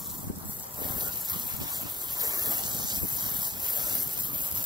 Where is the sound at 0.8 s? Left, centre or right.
Centre.